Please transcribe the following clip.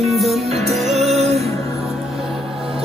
Vẫn tới.